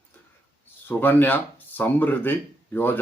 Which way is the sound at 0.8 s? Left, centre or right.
Left.